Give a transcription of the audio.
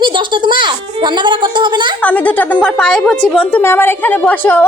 দশটা তোমার রান্না বান্না করতে হবে না? আমি দুটো তোমার পায়ে পড়ছি বোন, তুমি আমার এখানে বসো।